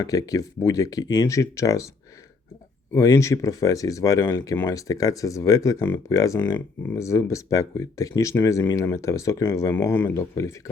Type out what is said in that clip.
Як і в будь-який інший час, в іншій професії, зварювальники мають стикатися з викликами, пов'язаними з безпекою, технічними змінами та високими вимогами до кваліфікації.